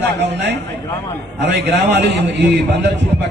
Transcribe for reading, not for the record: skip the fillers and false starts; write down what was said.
దాకా ఉన్నాయి. 60 గ్రామాలు ఈ బందరు చుట్టుపక్కల.